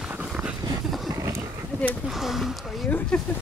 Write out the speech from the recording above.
They're performing for you.